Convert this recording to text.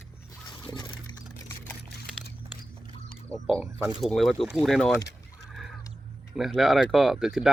ป่องฟันธงเลยว่าตัวผู้แน่นอน นะแล้วอะไรก็เกิดขึ้นได้